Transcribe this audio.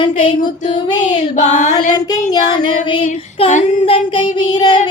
கை முத்துவேல், பாலன் கை ஞானவேல், கந்தன் கை வீரவேல்.